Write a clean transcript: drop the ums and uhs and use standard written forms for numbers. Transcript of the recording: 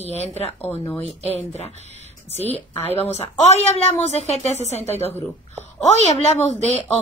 Entra o no entra. ¿Sí? Ahí vamos a... Hoy hablamos de GT62 Group. Hoy hablamos de